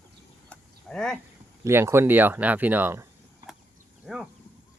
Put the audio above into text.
เลี้ยงคนเดียวนะครับพี่น้อง เร็ว